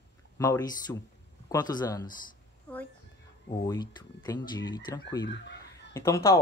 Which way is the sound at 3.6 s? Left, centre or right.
Centre.